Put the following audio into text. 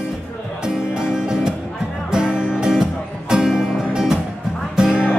(no speech)